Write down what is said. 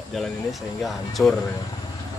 Jalan ini sehingga hancur ya.